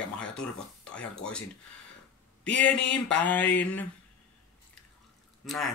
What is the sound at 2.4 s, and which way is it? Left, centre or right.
Speech, centre.